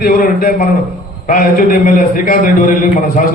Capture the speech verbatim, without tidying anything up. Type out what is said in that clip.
ఎవరు అంటే మనం రాయచోటి ఎమ్మెల్యే శ్రీకాంత్ రెడ్డి వర్యులు మన శాసన.